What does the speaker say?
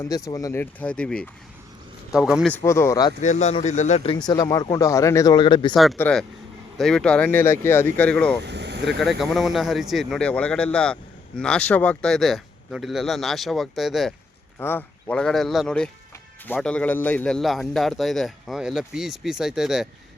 ಸಂದೇಶವನ್ನು ನೀಡ್ತಾ ಇದ್ದೀವಿ. ತಾವು ಗಮನಿಸ್ಬೋದು, ರಾತ್ರಿ ಎಲ್ಲ ನೋಡಿ ಇಲ್ಲೆಲ್ಲ ಡ್ರಿಂಕ್ಸ್ ಎಲ್ಲ ಮಾಡಿಕೊಂಡು ಅರಣ್ಯದ ಒಳಗಡೆ ಬಿಸಾಡ್ತಾರೆ. ದಯವಿಟ್ಟು ಅರಣ್ಯ ಇಲಾಖೆಯ ಅಧಿಕಾರಿಗಳು ಇದ್ರ ಕಡೆ ಗಮನವನ್ನು ಹರಿಸಿ. ನೋಡಿ, ಒಳಗಡೆ ಎಲ್ಲ ನಾಶವಾಗ್ತಾ ಇದೆ. ನೋಡಿ, ಇಲ್ಲೆಲ್ಲ ನಾಶವಾಗ್ತಾ ಇದೆ. ಒಳಗಡೆ ಎಲ್ಲ ನೋಡಿ, ಬಾಟಲ್ಗಳೆಲ್ಲ ಇಲ್ಲೆಲ್ಲ ಹಂಡಾಡ್ತಾ ಇದೆ. ಎಲ್ಲ ಪೀಸ್ ಪೀಸ್ ಆಯ್ತಾ ಇದೆ.